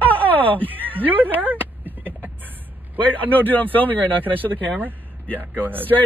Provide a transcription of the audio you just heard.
Uh-uh. You and her? Yes. Wait, no, dude, I'm filming right now. Can I show the camera? Yeah, go ahead. Straight.